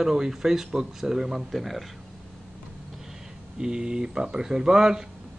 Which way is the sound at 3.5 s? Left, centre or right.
Centre.